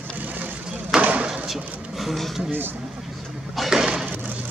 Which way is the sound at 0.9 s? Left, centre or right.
Centre.